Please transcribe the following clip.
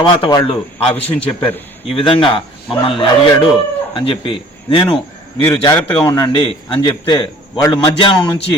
తర్వాత వాళ్ళు ఆ విషయం చెప్పారు, ఈ విధంగా మమ్మల్ని అడిగాడు అని చెప్పి. నేను మీరు జాగ్రత్తగా ఉండండి అని చెప్తే వాళ్ళు మధ్యాహ్నం నుంచి.